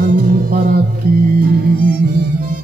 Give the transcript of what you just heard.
Para ti.